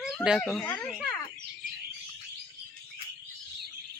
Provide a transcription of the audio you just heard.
দেখো।